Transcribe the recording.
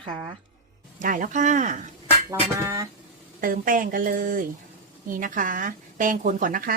ค่ะ ได้แล้วค่ะ เรามาเติมแป้งกันเลย นี่นะคะ แป้งคนก่อนนะคะ